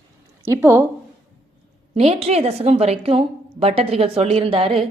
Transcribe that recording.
இப்போ நேற்றைய தசகம் வரைக்கும் பட்டத்திரிகள் சொல்லியிருந்தாரு.